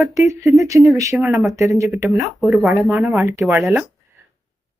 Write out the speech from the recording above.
பற்றி சின்ன சின்ன விஷயங்கள் நம்ம தெரிஞ்சுக்கிட்டோம்னா ஒரு வளமான வாழ்க்கை வாழலாம்.